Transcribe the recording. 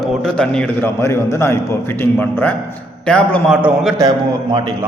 போட்டு தண்ணி எடுக்கிற மாதிரி வந்து நான் இப்போ ஃபிட்டிங் பண்ணுறேன். டேப்பில் மாட்டுறவங்களுக்கு டேப்பு மாட்டிக்கலாம்.